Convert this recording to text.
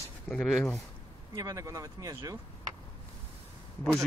Nagrywam. Nie będę go nawet mierzył. Buzi.